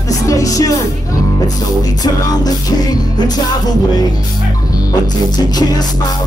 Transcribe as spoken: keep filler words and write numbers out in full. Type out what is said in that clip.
The station and slowly turn the key and drive away. Or did you kiss my